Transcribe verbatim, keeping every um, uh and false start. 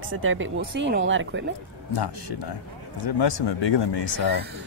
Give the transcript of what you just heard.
That they're a bit wussy and all that equipment? Nah, shit, no. Most of them are bigger than me, so.